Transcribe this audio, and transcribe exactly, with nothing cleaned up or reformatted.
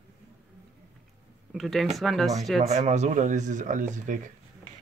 Und du denkst dran, dass Guck mal, ich jetzt... mache einmal so, dann ist es alles weg.